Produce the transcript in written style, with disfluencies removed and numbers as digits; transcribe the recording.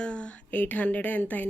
800 ఎంత.